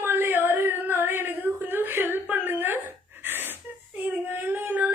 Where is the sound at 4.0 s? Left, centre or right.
Right.